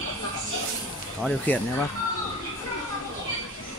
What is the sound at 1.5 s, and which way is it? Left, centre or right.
Speech, centre.